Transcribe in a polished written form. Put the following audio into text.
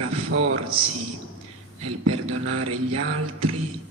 Rafforzi nel perdonare gli altri.